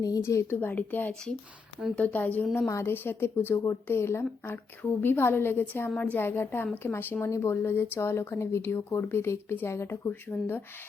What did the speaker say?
নেই, যেহেতু বাড়িতে আছি, তো তাই জন্য মাদের সাথে পুজো করতে এলাম। আর খুবই ভালো লেগেছে আমার জায়গাটা। আমাকে মাসিমণি বলল যে চল ওখানে ভিডিও করবি, দেখবি জায়গাটা খুব সুন্দর।